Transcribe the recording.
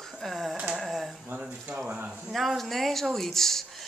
Mannen die vrouwen haten? Nou, nee, zoiets.